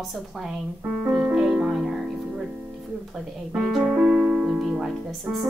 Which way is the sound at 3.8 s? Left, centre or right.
Centre.